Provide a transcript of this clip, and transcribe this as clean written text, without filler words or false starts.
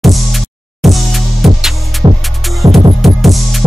(no speech)